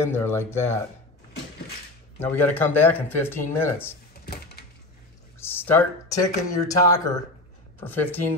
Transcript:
In there like that. Now we got to come back in 15 minutes. Start ticking your tocker for 15